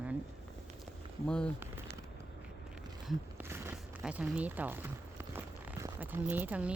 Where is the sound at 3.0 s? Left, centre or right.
Centre.